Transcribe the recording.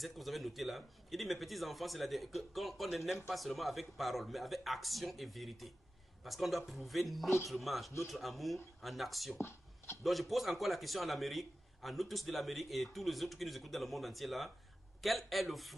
Que vous avez noté là. Il dit, mes petits enfants, c'est qu'on ne n'aime pas seulement avec parole, mais avec action et vérité. Parce qu'on doit prouver notre marche, notre amour en action. Donc je pose encore la question en Amérique, à nous tous de l'Amérique et tous les autres qui nous écoutent dans le monde entier là, quel est le fruit?